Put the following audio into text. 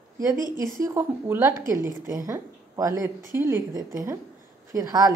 यदि इसी को हम उलट के लिखते हैं, पहले थी लिख देते हैं फिर हा।